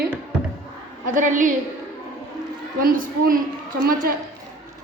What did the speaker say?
ಅದರಲ್ಲಿ ಒಂದು ಸ್ಪೂನ್ ಚಮಚ.